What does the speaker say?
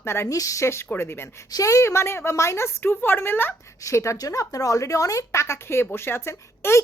আপনারা নিঃশেষ করে দিবেন। সেই মানে -2 ফর্মুলা, সেটার জন্য আপনারা অলরেডি অনেক টাকা খেয়ে বসে আছেন। এই।